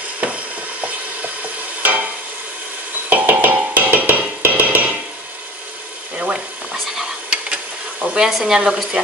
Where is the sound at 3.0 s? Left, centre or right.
Right.